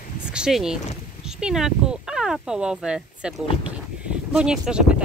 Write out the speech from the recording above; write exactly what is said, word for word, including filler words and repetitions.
Skrzyni szpinaku, a połowę cebulki, bo nie chcę, żeby ta